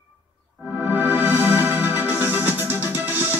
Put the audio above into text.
(no speech)